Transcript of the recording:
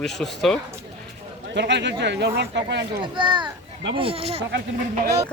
সুস্থ।